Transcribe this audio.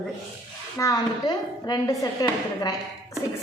நான் வந்துட்டு 2 செட்டு எடுத்துருக்கிறேன். 6.